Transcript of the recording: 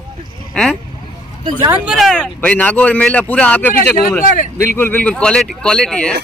हैं? तो जानवर है भाई, नागौर मेला पूरा आपके पीछे घूम रहा है। बिल्कुल बिल्कुल, क्वालिटी क्वालिटी है।